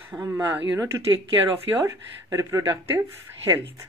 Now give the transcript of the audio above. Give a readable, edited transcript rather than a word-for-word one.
to take care of your reproductive health.